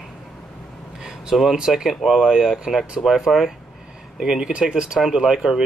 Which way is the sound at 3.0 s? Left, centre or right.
Left.